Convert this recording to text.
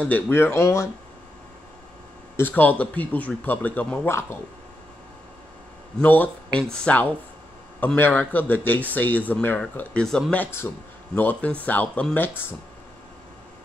That we're on is called the People's Republic of Morocco. North and South America, that they say is America, is Amexem. North and South Amexem.